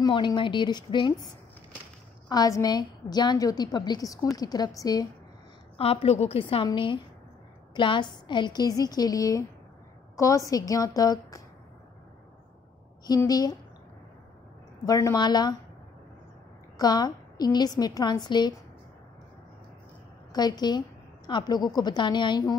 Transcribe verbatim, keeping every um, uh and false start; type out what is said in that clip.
Morning my dear students. आज मैं ज्ञान ज्योति पब्लिक स्कूल की तरफ से आप लोगों के सामने क्लास एल के जी के लिए क से ज्ञ तक हिंदी वर्णमाला का इंग्लिश में ट्रांसलेट करके आप लोगों को बताने आई हूँ।